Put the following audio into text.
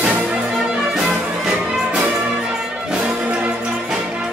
(no speech)